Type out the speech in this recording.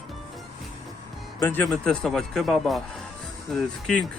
Będziemy testować kebaba z King.